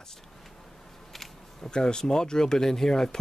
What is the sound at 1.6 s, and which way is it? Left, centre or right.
Speech, centre.